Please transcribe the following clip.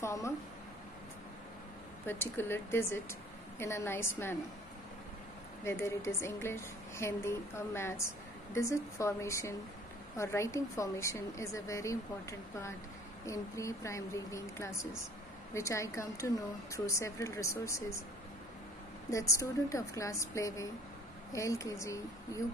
Form a particular digit in a nice manner. Whether it is English, Hindi or maths, digit formation or writing formation is a very important part in pre-primary reading classes, which I come to know through several resources that student of class Playway, LKG,